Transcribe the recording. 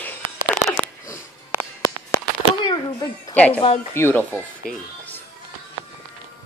Come here, you big That's a bug. Beautiful face.